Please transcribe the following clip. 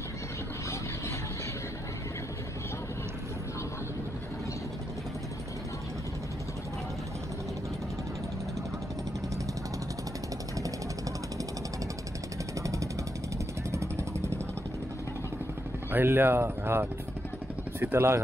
Ahilya Ghat, Shitala.